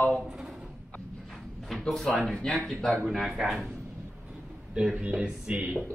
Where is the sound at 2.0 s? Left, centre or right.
Centre.